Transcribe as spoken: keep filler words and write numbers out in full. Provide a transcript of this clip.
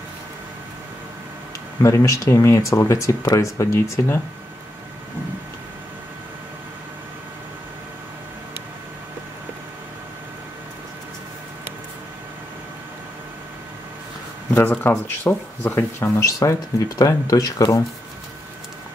На ремешке имеется логотип производителя. Для заказа часов заходите на наш сайт виптайм точка ру.